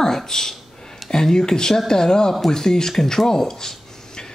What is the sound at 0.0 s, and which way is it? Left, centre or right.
A woman's voice, centre.